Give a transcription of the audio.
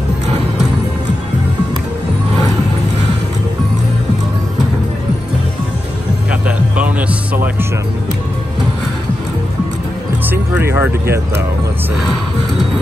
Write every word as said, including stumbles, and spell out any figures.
Got that bonus selection. It seemed pretty hard to get though. Let's see.